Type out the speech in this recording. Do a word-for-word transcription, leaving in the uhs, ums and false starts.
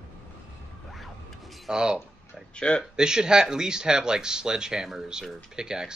Oh. Shit. They should ha- at least have, like, sledgehammers or pickaxes.